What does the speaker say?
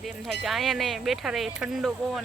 એમ થાય કે અહીંયા ને બેઠા રહી, ઠંડો પવન.